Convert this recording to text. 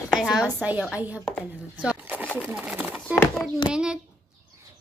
I have? Sumasayaw. I have talaga. So, Shoot natin dito. Second minute.